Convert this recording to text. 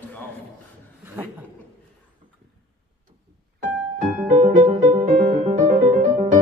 Ready?